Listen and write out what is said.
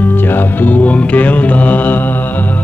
จากดวงแก้วตา